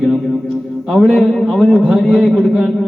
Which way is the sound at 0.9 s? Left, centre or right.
Centre.